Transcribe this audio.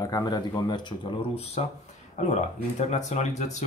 Camera di Commercio Italo-Russa. Allora, l'internazionalizzazione.